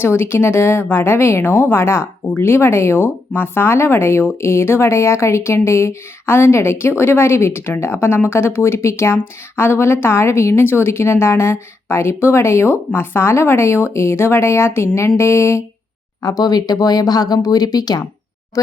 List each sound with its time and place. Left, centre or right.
0.0 s speech: left
16.2 s speech: left